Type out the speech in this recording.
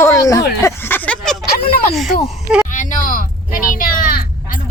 Ano naman to? Ano? Kanina, ano.